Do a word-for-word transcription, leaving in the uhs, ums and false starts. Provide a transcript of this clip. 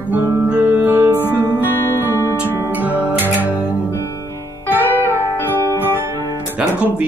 Wonderful tonight. Dann kommt